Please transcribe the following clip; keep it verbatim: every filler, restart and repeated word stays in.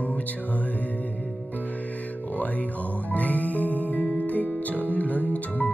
趣，為何你的嘴裏總？